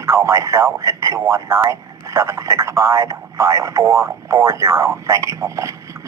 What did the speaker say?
Call my cell at 219-765-5440. Thank you.